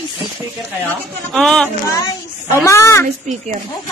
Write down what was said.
May speaker kayo? Oh. Oh, ma! May speaker.